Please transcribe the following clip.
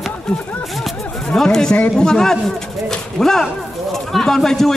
Noted, umangat. Wala. Rebound by Joey.